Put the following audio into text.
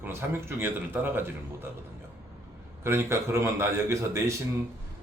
그럼 삼육중 애들을 따라가지를 못하거든요. 그러니까 그러면 나 여기서 내신